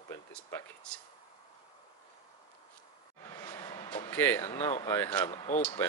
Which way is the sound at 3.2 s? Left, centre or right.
Centre.